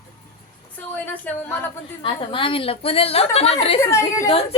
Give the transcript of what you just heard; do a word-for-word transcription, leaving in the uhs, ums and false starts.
सवय नसल्यामुळे मला पण तीच. आता मामीला पुण्याला ड्रेस दोन.